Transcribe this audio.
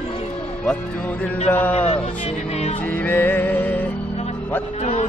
왓조딜라 친구 집에 왓조.